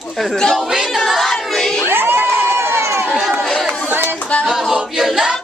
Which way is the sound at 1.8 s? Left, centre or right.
Right.